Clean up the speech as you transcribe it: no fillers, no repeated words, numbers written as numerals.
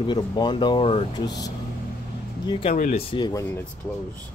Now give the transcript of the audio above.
Bit of Bondo or just, you can really see it when it's closed.